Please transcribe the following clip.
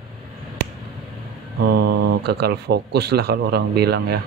Gagal fokus lah kalau orang bilang ya.